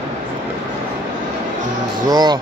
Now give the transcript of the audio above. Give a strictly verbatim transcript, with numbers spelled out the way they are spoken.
So.